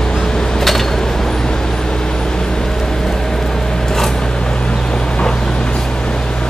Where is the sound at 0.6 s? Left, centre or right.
Centre.